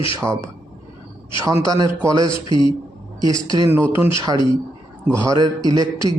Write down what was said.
সব। সন্তানের কলেজ ফি, স্ত্রীর নতুন শাড়ি, ঘরের ইলেকট্রিক।